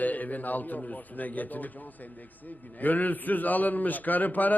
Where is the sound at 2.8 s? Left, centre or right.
Left.